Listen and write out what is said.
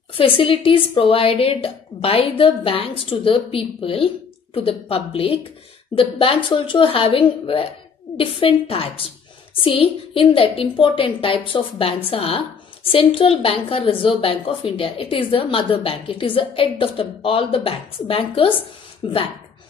Facilities provided by the banks to the people, to the public. The banks also having different types. See, in that important types of banks are Central Bank or Reserve Bank of India. It is the mother bank. It is the head of all the banks, bankers bank.